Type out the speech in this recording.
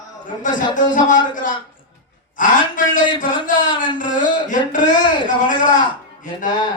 ரொம்ப சந்தோஷமா இருக்கிறான். ஆண் பிள்ளை பிறந்தான் என்று என்று என்ன பண்ணுகிறான்? என்ன?